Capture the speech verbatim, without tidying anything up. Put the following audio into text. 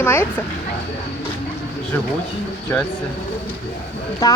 Займається? Живуть, вчаться. Так.